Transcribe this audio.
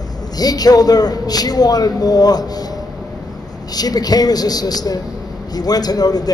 He killed her. She wanted more. She became his assistant. He went to Notre Dame.